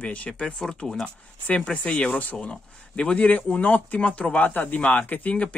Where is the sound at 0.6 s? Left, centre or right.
Centre.